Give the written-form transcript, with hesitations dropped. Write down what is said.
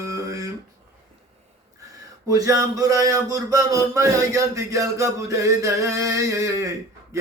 Bu can buraya kurban olmaya geldi, gel kabul eyle.